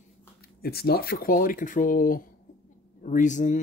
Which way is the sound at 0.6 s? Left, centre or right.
Left.